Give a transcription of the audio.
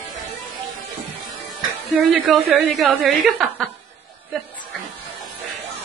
There you go, there you go, there you go. That's